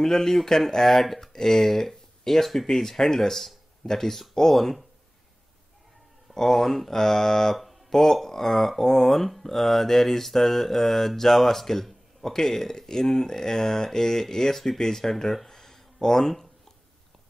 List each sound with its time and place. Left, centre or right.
0.0 s speech: centre
6.3 s speech: centre
15.4 s a sound: centre